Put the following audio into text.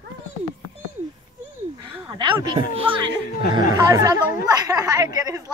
Ah, that would be fun. Because of the I get his.